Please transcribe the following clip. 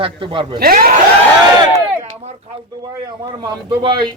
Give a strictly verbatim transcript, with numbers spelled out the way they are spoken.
থাকতে পারবে। আমার খালতো ভাই, আমার মামতো ভাই।